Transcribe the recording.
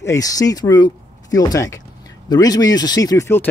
A see-through fuel tank. The reason we use a see-through fuel tank